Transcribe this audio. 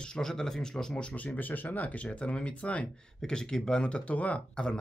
3,336 שנה, כשיצאנו ממצרים וכשקיבלנו את התורה. אבל